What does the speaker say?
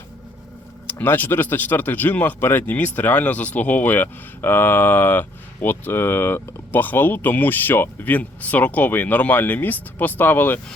На 404 джинмах передній міст реально заслуговує похвалу, тому що він 40-й нормальний міст поставили.